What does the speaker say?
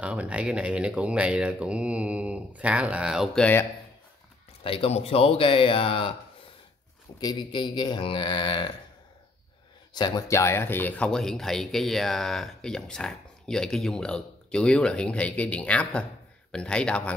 Đó, mình thấy cái này thì nó cũng này là cũng khá là ok á. Thì có một số cái thằng sạc mặt trời á, thì không có hiển thị cái dòng sạc với lại cái dung lượng, chủ yếu là hiển thị cái điện áp thôi. Mình thấy đa phần.